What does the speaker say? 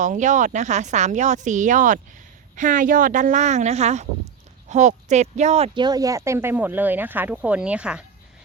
2 ยอดนะคะ 3 ยอด 4 ยอด 5 ยอดด้านล่างนะคะ 6 7 ยอดเยอะแยะเต็มไปหมดเลยนะคะ ทุกคนนี่ค่ะ